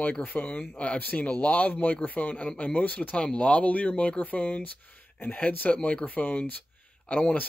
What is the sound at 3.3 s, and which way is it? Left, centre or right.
A man's voice, left.